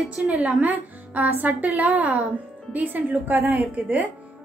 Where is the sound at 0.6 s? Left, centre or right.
Right.